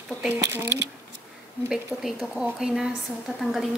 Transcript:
Potato. Yung baked potato ko okay na. So, tatanggalin